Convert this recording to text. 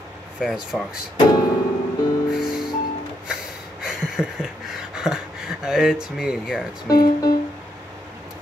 Fazfox. It's me, yeah, it's me.